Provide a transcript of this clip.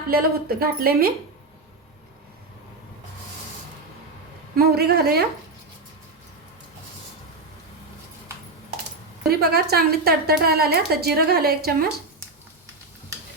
आपल्याला होत घातले मी. मोहरी घालूया. मोहरी बघा चांगली तडतडायला आल्या. आता जिरं घालूया 1 चमच.